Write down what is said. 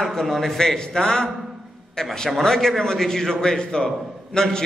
Non è festa? Ma siamo noi che abbiamo deciso questo, non ci